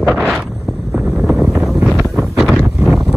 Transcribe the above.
(no speech)